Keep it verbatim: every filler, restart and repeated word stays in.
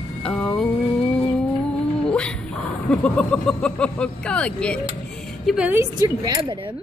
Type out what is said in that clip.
Oh. Go get. You at least you're grabbing him.